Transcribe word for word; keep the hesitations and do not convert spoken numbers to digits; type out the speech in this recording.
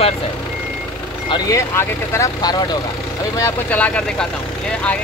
Reverse है और ये आगे की तरफ फॉरवर्ड होगा। अभी मैं आपको चला कर दिखाता हूँ। ये आगे।